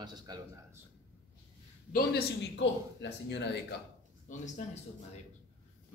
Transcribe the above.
Más escalonadas. ¿Dónde se ubicó la señora de Cao? ¿Dónde están estos maderos?